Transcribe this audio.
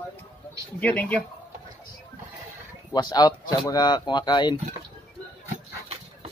Thank you, thank you. Wash out sa mga kumakain.